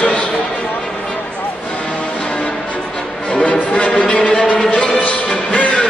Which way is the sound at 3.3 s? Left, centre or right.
Left.